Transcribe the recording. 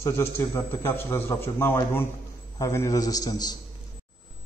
Suggestive that the capsule has ruptured. Now I don't have any resistance.